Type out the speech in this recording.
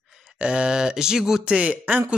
J'ai goûté un.